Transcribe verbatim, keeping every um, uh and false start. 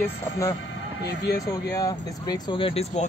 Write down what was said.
अपना A B S हो गया, डिस्क ब्रेक्स हो गया, डिस्क बहुत।